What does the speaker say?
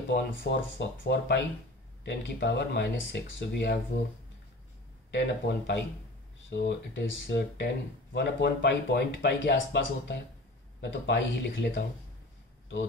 Upon 4 pi 10 की power -6, so we have 10 upon pi, so it is 10 1 upon pi point pi के आसपास होता है, मैं तो पाई ही लिख लेता हूँ। तो।